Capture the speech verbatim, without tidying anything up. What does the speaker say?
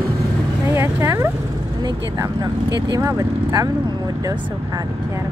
አያችሁ አያምርም? እኔ ቄጣም ነው ቄጤማ በጣም ነው የምወደው። ስብሃን።